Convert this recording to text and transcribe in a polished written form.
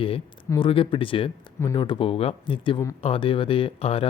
മുറുകെ പിടിച്ച് മുന്നോട്ട് പോവുക. നിത്യവും ആ ദേവതയെ.